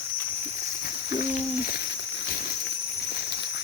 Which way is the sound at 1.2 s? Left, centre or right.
Left.